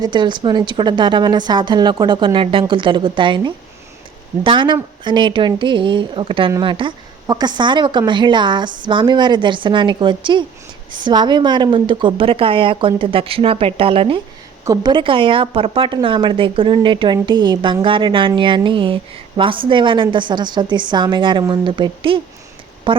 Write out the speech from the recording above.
చరిత్రలు స్మరించుకోవడం ద్వారా మన సాధనలో కూడా కొన్ని అడ్డంకులు తొలగుతాయని. దానం అనేటువంటి ఒకటి అన్నమాట. ఒకసారి ఒక మహిళ స్వామివారి దర్శనానికి వచ్చి స్వామివారి ముందు కొబ్బరికాయ కొంత దక్షిణ పెట్టాలని కొబ్బరికాయ పొరపాటున ఆమె దగ్గర ఉండేటువంటి బంగారు నాణ్యాన్ని వాసుదేవానంద సరస్వతి స్వామి గారి ముందు పెట్టి.